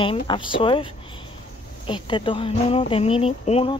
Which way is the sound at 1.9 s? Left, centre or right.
Centre.